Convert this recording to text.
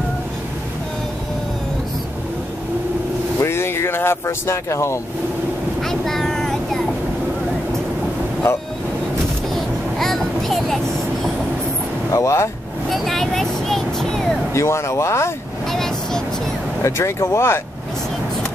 What do you think you're going to have for a snack at home? I want Oh. A what? And I want too. You want a what? I want too. A drink of what? I.